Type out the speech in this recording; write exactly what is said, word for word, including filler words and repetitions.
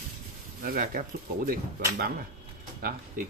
Nó ra cái áp suất cũ đi, rồi mình bấm nè. Đó thì.